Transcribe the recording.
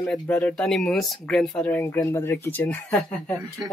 I'm at Brother Tanimu's grandfather and grandmother kitchen.